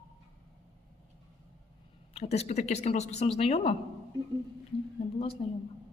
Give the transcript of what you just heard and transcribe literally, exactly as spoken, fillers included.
А ти з Петриківським розписом знайома? Ні, не була знайома.